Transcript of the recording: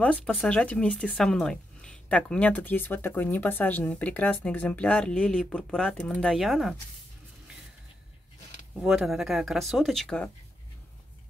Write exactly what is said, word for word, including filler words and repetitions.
Вас посажать вместе со мной. Так, у меня тут есть вот такой непосаженный прекрасный экземпляр лилии пурпураты Мандаяна. Вот она такая красоточка.